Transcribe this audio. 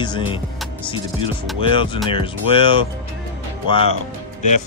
You see the beautiful welds in there as well. Wow, definitely.